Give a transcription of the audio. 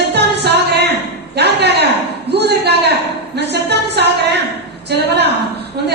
செத்தாலும் சாகுறேன். யாருக்காக? யூதருக்காக. நான் செத்தாலும் சாகுறேன். சில பேர் வந்து.